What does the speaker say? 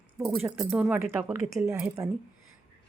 बघू शकता, 2 वाटी टाकून घेतलेले आहे पाणी.